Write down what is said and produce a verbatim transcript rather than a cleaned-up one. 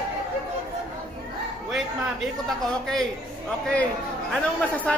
Wait, ma'am. Ikot ako. Okay. Okay. Anong masasabi?